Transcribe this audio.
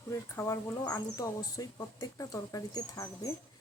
দুপুরের খাবার বলো, আলু তো অবশ্যই প্রত্যেকটা তরকারিতে থাকবে।